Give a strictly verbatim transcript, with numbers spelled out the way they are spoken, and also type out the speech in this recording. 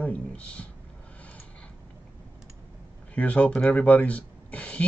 Here's hoping everybody's